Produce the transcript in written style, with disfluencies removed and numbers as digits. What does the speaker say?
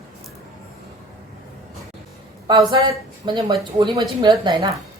पावसाळ्यात म्हणजे ओली मच्छी मिळत नाही ना.